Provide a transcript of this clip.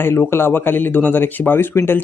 आहे. लोकल आवक आलेली 2122 क्विंटल.